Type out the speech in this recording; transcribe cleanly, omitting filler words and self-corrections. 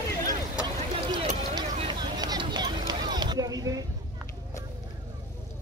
Arrivé.